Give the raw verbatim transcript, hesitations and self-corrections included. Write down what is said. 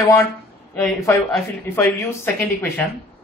I want, uh, if I, if I use second equation.